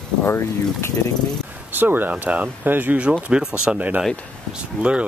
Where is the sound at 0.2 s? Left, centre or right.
Left.